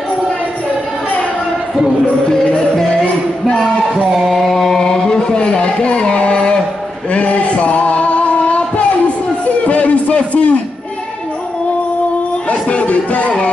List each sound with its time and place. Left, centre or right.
2.3 s music: centre
3.9 s music: centre
4.8 s a sound: centre; by 10.5 s left
12.4 s music: left